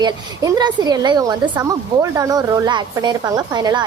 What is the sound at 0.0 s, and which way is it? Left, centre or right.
A woman's voice, centre.